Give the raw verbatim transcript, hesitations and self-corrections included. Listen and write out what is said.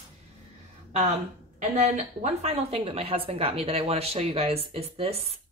Um, and then one final thing that my husband got me that I wanna show you guys is this.